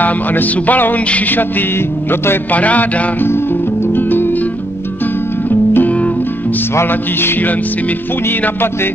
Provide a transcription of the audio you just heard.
A nesu balón šišatý, no to je paráda. Svalnatí šílenci mi funí na paty.